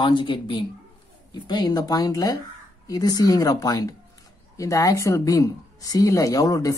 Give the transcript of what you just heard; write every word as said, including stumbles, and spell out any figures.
Conjugate beam. இப்போ இந்த பாயிண்ட்ல இது சிங்கிற பாயிண்ட். இந்த ஆக்சுவல் பீம் சியில் எவ்வளோ.